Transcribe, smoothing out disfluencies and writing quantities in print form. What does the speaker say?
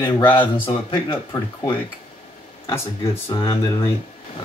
And rising, so it picked up pretty quick. That's a good sign that it ain't.